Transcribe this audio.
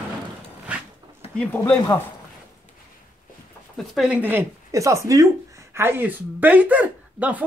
Die een probleem gaf. Met speling erin. Is als nieuw. Hij is beter dan